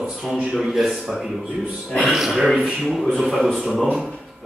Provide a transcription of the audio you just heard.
Strongyloides papillosus and very few Oesophagostomum.